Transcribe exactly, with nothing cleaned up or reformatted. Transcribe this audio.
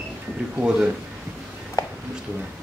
Прихода, то, что.